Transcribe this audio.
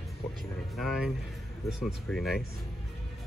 $14.99. This one's pretty nice.